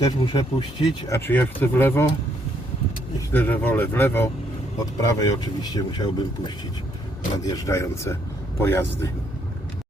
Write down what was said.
Też muszę puścić, a czy ja chcę w lewo? Myślę, że wolę w lewo. Od prawej oczywiście musiałbym puścić nadjeżdżające pojazdy.